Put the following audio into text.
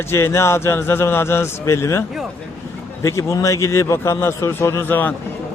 Ne alacağınız, ne zaman alacağınız belli mi? Yok. Peki bununla ilgili bakanlığa soru sorduğunuz zaman